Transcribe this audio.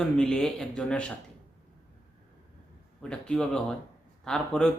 মিলে একজনের সাথে, ওইটা কিভাবে হয়? তারপরেও।